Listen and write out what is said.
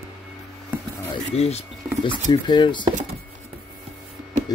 All right, these two pairs.